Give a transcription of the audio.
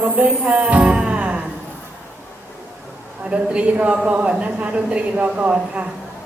รพด้วยค่ะ ดนตรีรอก่อนนะคะ ดนตรีรอก่อนค่ะ